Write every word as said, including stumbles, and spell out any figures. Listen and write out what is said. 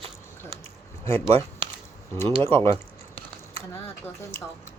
เคย เผ็ดไว้ยอืมไว้กล่องเลย อันนั้นอะตัวเส้นต๊อก